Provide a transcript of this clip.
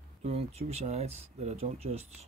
Doing two sides that I don't just